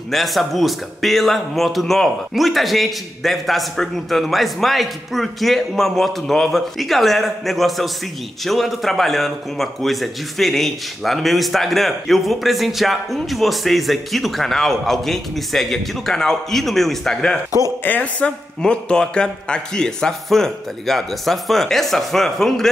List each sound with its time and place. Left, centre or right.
0.1 s speech: centre
17.8 s a woman's voice: left
18.6 s speech: centre